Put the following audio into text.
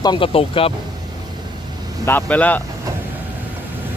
ต้องกระตุกครับ ดับไปแล้ว